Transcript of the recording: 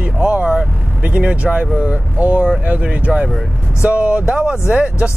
are beginner driver or elderly driver. So that was it. Just